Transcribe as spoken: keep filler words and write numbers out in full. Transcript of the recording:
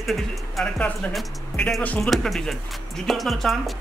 আরেকটা আছে দেখেন, এটা একটা সুন্দর একটা ডিজাইন। যদি আপনারা চান।